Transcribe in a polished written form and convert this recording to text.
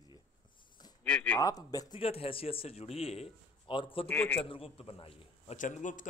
जी जी। आप व्यक्तिगत हैसियत से जुड़िए और खुद को चंद्रगुप्त बनाइए। और चंद्रगुप्त।